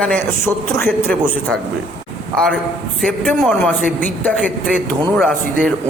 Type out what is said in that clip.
এখানে শত্রুক্ষেত্রে বসে থাকবে। আর সেপ্টেম্বর মাসে বিদ্যাক্ষেত্রে ধনু রাশিদের।